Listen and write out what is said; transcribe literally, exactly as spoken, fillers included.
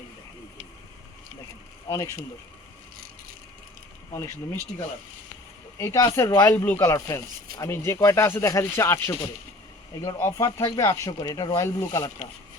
দেখেন, অনেক সুন্দর, অনেক সুন্দর মিষ্টি কালার। এটা আছে royal blue colour friends. আমি যে কয়টা আছে দেখা দিচ্ছি আটশো করে, এগুলোর অফার থাকবে আটশো করে। এটা রয়্যাল ব্লু কালারটা।